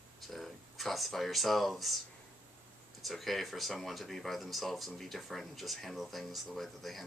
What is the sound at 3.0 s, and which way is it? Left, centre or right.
Speech, centre.